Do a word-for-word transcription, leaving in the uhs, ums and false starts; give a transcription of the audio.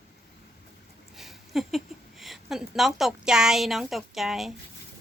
น้องตกใจน้องตกใจ